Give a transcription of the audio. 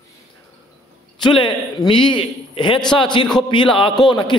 Chule mi hetsa chin khopi lah a kona